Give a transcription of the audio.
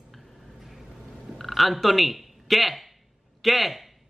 Anthony, ¿qué? ¿Qué?